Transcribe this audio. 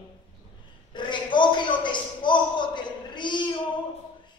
Recoge los despojos del río.